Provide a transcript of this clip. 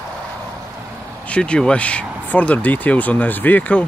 Should you wish further details on this vehicle,